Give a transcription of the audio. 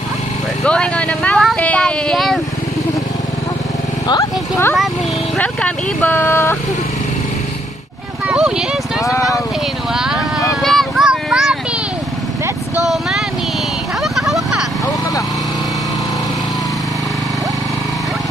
We're going on a mountain. Oh? Thank you, Huh? Mommy. Welcome, Ibo. Oh, yes, there's a mountain. Wow. Let's go, Mommy. Let's go, Mommy. Hawak ka, hawak ka. Hawak ka lang.